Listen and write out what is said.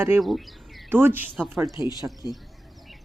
રહેવું તો જ સફળ થઈ શકીએ.